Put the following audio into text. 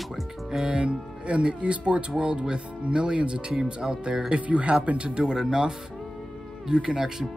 quick. And in the esports world with millions of teams out there, if you happen to do it enough, you can actually